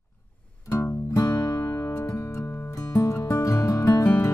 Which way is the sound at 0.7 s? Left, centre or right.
Left.